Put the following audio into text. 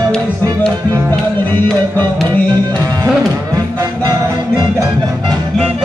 Sigo el pica alegría como mí.